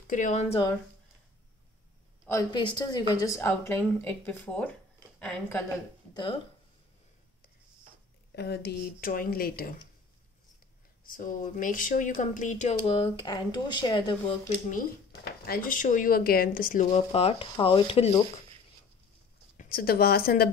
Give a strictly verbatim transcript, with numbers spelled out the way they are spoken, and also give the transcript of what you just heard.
Crayons or oil pastels, you can just outline it before and color the, uh, the drawing later. So make sure you complete your work and do share the work with me. I'll just show you again this lower part, how it will look. So the vase and the